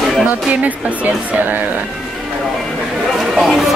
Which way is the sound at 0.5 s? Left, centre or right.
Right.